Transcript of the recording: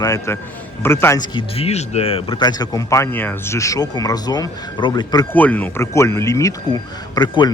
Знаєте, британський двіж, де британська компанія з G-Shock разом роблять прикольну, прикольну лімітку, прикольну.